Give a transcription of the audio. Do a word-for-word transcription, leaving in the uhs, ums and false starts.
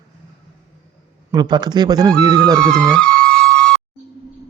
உங்களுக்கு பக்கத்துலேயே பார்த்தீங்கன்னா வீடுகளாக இருக்குதுங்க.